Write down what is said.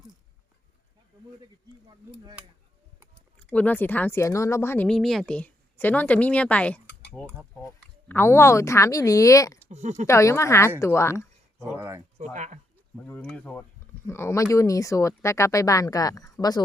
อุ่นว่าสิถามเสียนนท์เราบ่ทันได้มีเมียติ เสียนนท์จะมีเมียไป โสดครับโสด เอาเว้าถามอีหลี เจ้ายังมาหาตัว โสดอะไร โสดอะ มาอยู่นี่โสด อ๋อมาอยู่นี่โสด แต่กลับไปบ้านก็บ่โส